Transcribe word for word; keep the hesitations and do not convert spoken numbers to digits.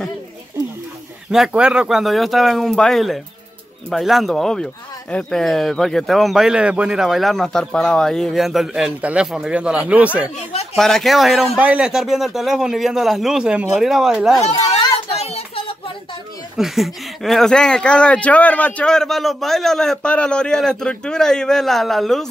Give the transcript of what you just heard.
Me acuerdo cuando yo estaba en un baile, bailando, obvio. Este, porque estaba en un baile, es bueno ir a bailar, no estar parado ahí viendo el, el teléfono y viendo las luces. ¿Para qué vas a ir a un baile, estar viendo el teléfono y viendo las luces? Es mejor ir a bailar. O sea, en el caso de Chover, va Chover, va a los bailes o les para a la orilla de la estructura y ve la, la luz.